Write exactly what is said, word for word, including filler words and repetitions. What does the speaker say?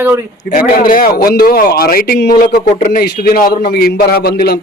ಅವ್ರಿಗೆ. ಯಾಕಂದ್ರೆ ಒಂದು ರೈಟಿಂಗ್ ಮೂಲಕ ಕೊಟ್ರೆ ಇಷ್ಟು ದಿನ ಆದ್ರೂ ನಮಗೆ ಹಿಂಬರಹ ಬಂದಿಲ್ಲ ಅಂತ.